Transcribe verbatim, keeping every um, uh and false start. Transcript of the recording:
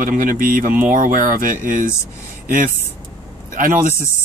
But I'm gonna be even more aware of it is if, I know this is